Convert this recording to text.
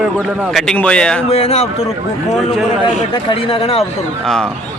Cutting పోయా? పోయినా ఆపుతారు, కోళ్ళు పెట్టినా కడిగినా కానీ ఆపుతారు.